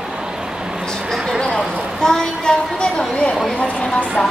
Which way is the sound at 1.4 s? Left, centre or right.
Centre.